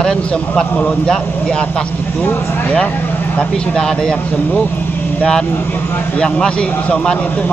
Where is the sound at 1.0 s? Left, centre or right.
Left.